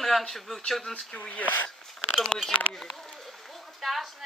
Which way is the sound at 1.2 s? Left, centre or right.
Left.